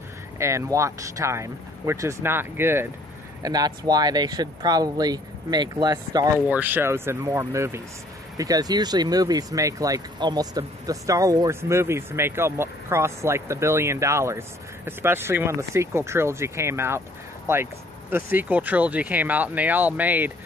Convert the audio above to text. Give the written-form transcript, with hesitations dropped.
and watch time, which is not good. And that's why they should probably make less Star Wars shows and more movies. Because usually movies make like almost the Star Wars movies make almost across like the $1 billion, especially when the sequel trilogy came out. Like the sequel trilogy came out and they all made